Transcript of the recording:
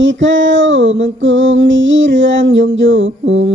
เข้าเมืองกรุงหนีเรื่องยุ่งยุ่ง